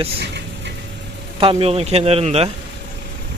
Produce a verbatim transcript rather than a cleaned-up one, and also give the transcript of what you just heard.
Tam yolun kenarında.